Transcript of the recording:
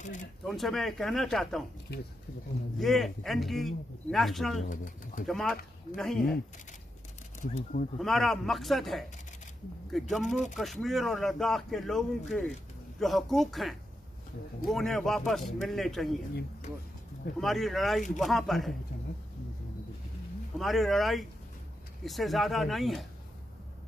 तो उनसे मैं कहना चाहता हूँ, ये एंटी नेशनल जमात नहीं है। हमारा मकसद है कि जम्मू कश्मीर और लद्दाख के लोगों के जो हकूक़ हैं, वो उन्हें वापस मिलने चाहिए। हमारी लड़ाई वहाँ पर है, हमारी लड़ाई इससे ज़्यादा नहीं है।